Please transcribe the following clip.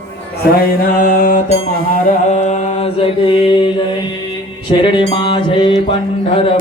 साईनाथ महाराज की जय. शिर्डी माझे पंढर.